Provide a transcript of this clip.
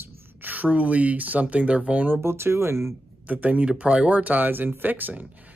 Truly something they're vulnerable to and that they need to prioritize in fixing.